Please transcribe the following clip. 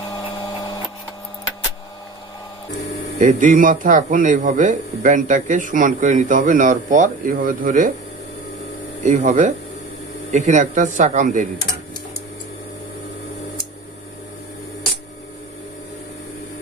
এই দুই মাথা এখন এইভাবে ব্যান্ডটাকে সমান করে নিতে হবে। নেওয়ার পর এইভাবে ধরে এইভাবে এখানে একটা চাকাম দিয়ে দিতে হবে।